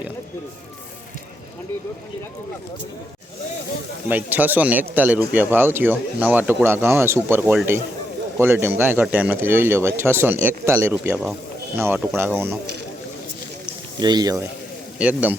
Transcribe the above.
ભાઈ, 641 રૂપિયા ભાવ થયો. નવા ટુકડા ઘઉં, સુપર ક્વોલિટી. ક્વોલિટીમાં કાંઈ ઘટે એમ નથી. જોઈ લો ભાઈ, 641 રૂપિયા ભાવ નવા ટુકડા ઘઉંનો. જોઈ લો ભાઈ, એકદમ.